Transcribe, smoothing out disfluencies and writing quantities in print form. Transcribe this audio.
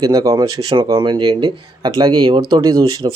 కింద కామెంట్ సెక్షన్లో కామెంట్ చేయండి. అట్లాగే ఎవరితోటి చూసిరు?